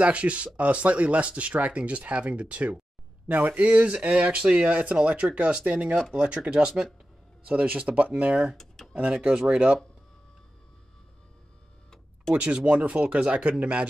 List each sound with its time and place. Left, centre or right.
0.0 s speech: right
8.5 s a sound: centre
8.9 s speech: right
12.4 s speech: right